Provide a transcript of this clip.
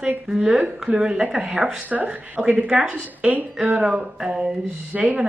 Ik. Leuke kleur, lekker herfstig. Oké, de kaars is €1,97.